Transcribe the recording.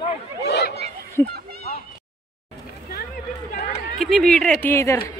कितनी भीड़ रहती है इधर।